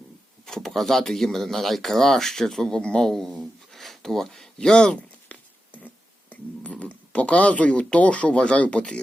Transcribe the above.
щоб показати їм найкраще, то, мов, то я показую то, що вважаю потрібним.